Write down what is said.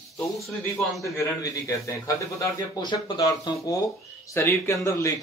तो उस विधि को अंतर्ग्रहण विधि कहते हैं। खाद्य पदार्थ या पोषक पदार्थों को शरीर के अंदर लेके।